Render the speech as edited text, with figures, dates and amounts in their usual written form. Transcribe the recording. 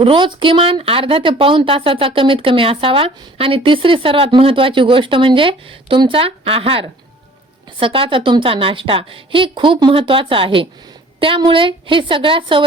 रोज किमान अर्धा ते पाऊण तासाचा कमीत कमी असावा. आणि तिसरी सर्वात महत्वाची गोष्ट म्हणजे तुमचा आहार, सकाळचा तुमचा नाश्ता ही खूप महत्वाचा आहे. त्यामुळे हे सगळ्या सवयी.